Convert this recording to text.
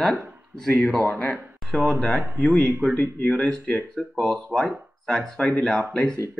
Zero ആണ്. Show that u equal to e raise to x cos y satisfy the Laplace equation.